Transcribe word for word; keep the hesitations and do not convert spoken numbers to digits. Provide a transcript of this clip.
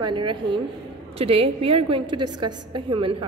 Rahim. Today we are going to discuss a human heart.